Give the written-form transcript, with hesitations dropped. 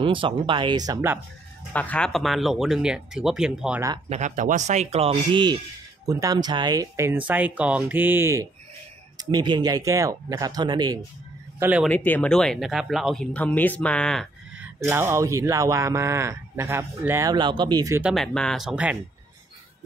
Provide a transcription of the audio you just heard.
2ใบสำหรับปลาคาร์ฟประมาณโหลหนึ่งเนี่ยถือว่าเพียงพอละนะครับแต่ว่าไส้กรองที่คุณตั้มใช้เป็นไส้กรองที่ มีเพียงใยแก้วนะครับเท่านั้นเอง ก็เลยวันนี้เตรียมมาด้วยนะครับเราเอาหินพัมมิสมา เราเอาหินลาวามานะครับแล้วเราก็มี filter mat มา2แผ่น